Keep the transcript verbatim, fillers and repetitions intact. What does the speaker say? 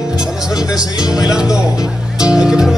Buena suerte, seguimos bailando. Hay que